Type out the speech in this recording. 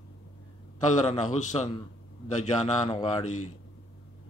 تل رانه حسن د جانان غواړي.